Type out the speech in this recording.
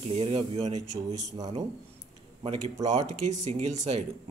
క్లియర్గా వ్యూ అనేది చూపిస్తున్నాను. మనకి ప్లాట్కి సింగిల్ సైడ్.